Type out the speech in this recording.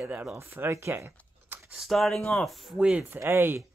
Get that off. Okay. Starting off with a